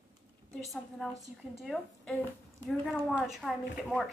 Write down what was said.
There's something else you can do, and you're going to want to try and make it more